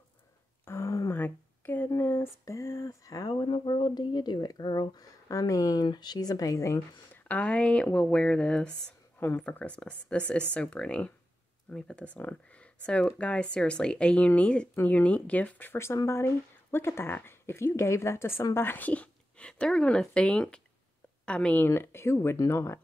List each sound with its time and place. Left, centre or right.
0.7 s a sound: left
1.1 s a sound: left
2.4 s speech: left
3.3 s speech: left
5.3 s speech: left
7.2 s speech: centre
18.9 s speech: centre
21.5 s speech: left